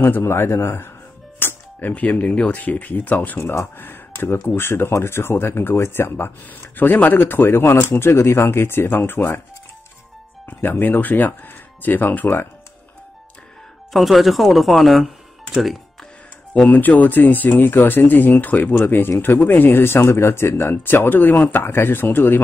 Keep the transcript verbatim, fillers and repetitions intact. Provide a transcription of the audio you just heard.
怎么来的呢？M P M 零六铁皮造成的啊。这个故事的话，就之后再跟各位讲吧。首先把这个腿的话呢，从这个地方给解放出来，两边都是一样，解放出来。放出来之后的话呢，这里我们就进行一个先进行腿部的变形。腿部变形也是相对比较简单，脚这个地方打开是从这个地方。